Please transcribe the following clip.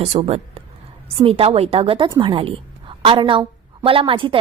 सोबत. स्मिता वैतागतच म्हणाली. अर्णव, मला माझी